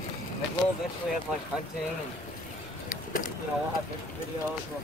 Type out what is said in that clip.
Like, we'll eventually have like hunting and, you know, we'll have different videos. We'll